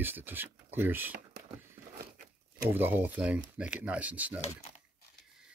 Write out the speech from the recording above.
That just clears over the whole thing, make it nice and snug.